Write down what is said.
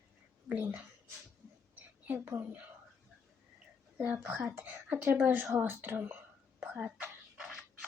Блін. Як помню. Запхати. А треба ж гострим пхати.